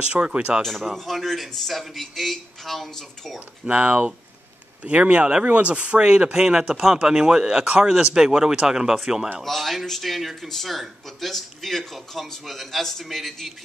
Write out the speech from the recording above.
Much torque are we talking about? 278 pounds of torque. Now, hear me out. Everyone's afraid of paying at the pump. I mean, what a car this big, what are we talking about fuel mileage? Well, I understand your concern, but this vehicle comes with an estimated EPA.